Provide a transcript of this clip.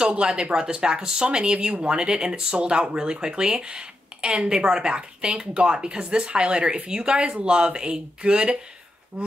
So glad they brought this back because so many of you wanted it and it sold out really quickly, and they brought it back. Thank God, because this highlighter, if you guys love a good,